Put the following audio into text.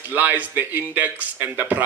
Lies the index and the